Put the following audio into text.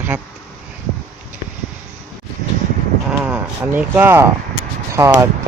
ครับ อันนี้ก็ ถอด